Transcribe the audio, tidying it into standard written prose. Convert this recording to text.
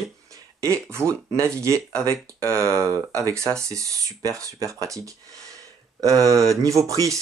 Et vous naviguez avec ça, c'est super super pratique. Niveau prix,